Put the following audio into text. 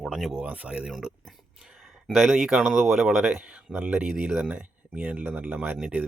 ഉടഞ്ഞു പോകാൻ സാധ്യതയുണ്ട്. എന്തായാലും ഈ കാണുന്നത് പോലെ വളരെ നല്ല രീതിയിൽ തന്നെ മീനെല്ലാം നല്ല മാരിനേറ്റ് ചെയ്ത്.